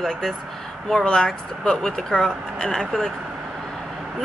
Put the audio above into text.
Like this, more relaxed, but with the curl. And I feel like I'm